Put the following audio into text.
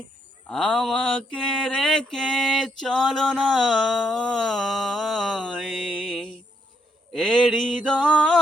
আমাকে রেখে চলো না, এ হৃদয়।